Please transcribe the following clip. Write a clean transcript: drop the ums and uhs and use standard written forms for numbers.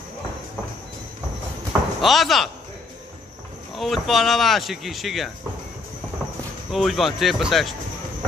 Azaz! Ott van a másik is, igen. Úgy van, szép a test.